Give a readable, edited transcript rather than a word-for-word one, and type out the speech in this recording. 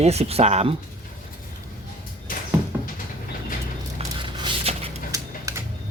นี้13